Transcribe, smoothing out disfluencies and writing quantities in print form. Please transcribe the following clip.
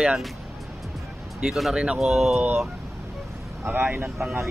Ayan. Dito na rin ako kakain ng tanghali.